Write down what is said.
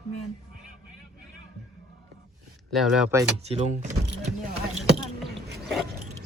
แม่น แล้วแล้วไปนี่สิลง เดี๋ยวไอ้